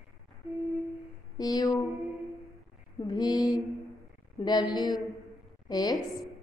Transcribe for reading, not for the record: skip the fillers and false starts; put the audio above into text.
U, V, W, X.